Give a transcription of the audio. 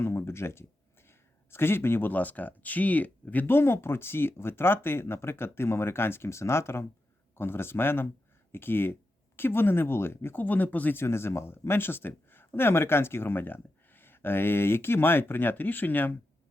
Бюджеті. Скажіть мені, будь ласка, чи відомо про ці витрати, наприклад, тим американським сенаторам, конгресменам, які б вони не були, яку б вони позицію не займали, менше з тим, вони американські громадяни, які мають прийняти рішення.